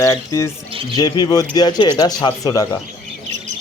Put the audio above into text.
এক piece JP বদ্যি আছে, এটা 700 টাকা।